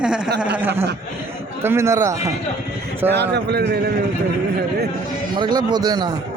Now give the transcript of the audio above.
9.5. So చెప్పలేదు నేనే. మరకలే పోతున్నా.